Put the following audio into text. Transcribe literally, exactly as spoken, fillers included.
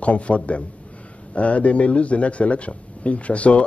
Comfort them, uh, they may lose the next election. Interesting. So.